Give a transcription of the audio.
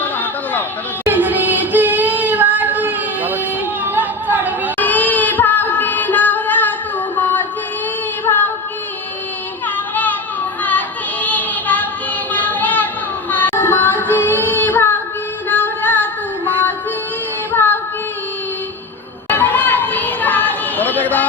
हाताला लावा. पिंजरीची वाटी कडवी भावकी नवऱ्या तू माझी भावकी, माझी भावकी नवऱ्या तू माझी भावकी. परत एकदा.